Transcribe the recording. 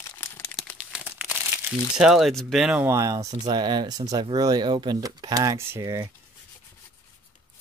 You can tell it's been a while since I've really opened packs here.